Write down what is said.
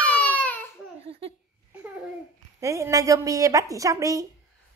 Đấy, Naomi bắt chị Sóc đi.